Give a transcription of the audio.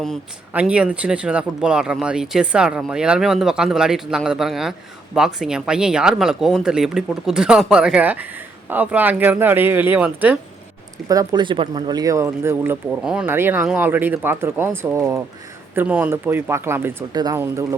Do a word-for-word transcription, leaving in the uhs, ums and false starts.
அங்கேயே வந்து சின்ன சின்னதாக ஃபுட்பால் ஆடுற மாதிரி, செஸ் ஆடுற மாதிரி எல்லாருமே வந்து உட்காந்து விளையாடிட்டு இருந்தாங்க. அதை பாருங்க, பாக்ஸிங். என் பையன் யார் மேலே கோவம் தெரியல, எப்படி போட்டு குத்துறான் பாருங்க. அப்புறம் அங்கேருந்து அப்படியே வெளியே வந்துட்டு இப்போ தான் போலீஸ் டிபார்ட்மெண்ட் வெளியே வந்து உள்ளே போகிறோம். நிறைய நாங்களும் ஆல்ரெடி இது பார்த்துருக்கோம். ஸோ திரும்ப வந்து போய் பார்க்கலாம் அப்படின்னு சொல்லிட்டு தான் வந்து உள்ளே.